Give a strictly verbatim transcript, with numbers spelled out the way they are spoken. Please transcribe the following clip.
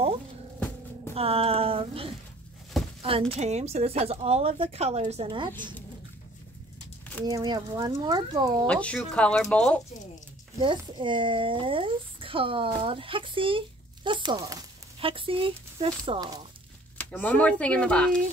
Of Untamed. So this has all of the colors in it. And we have one more bolt. A true color bolt. This is called Hexy Thistle. Hexy Thistle. And one so more thing in the box.